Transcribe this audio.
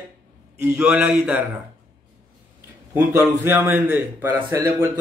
Y yo en la guitarra, junto a Lucía Méndez, para hacerle Puerto